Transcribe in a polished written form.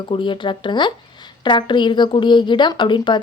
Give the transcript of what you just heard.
கூடிய டிராக்டருங்க. டிராக்டர் இருக்கக்கூடிய இடம் அப்படின்னு.